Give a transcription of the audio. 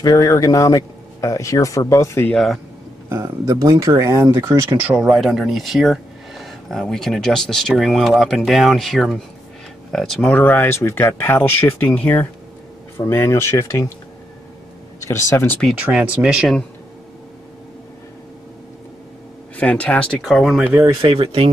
Very ergonomic here for both the blinker and the cruise control right underneath here. We can adjust the steering wheel up and down here. It's motorized. We've got paddle shifting here for manual shifting. It's got a 7-speed transmission. Fantastic car. One of my very favorite things.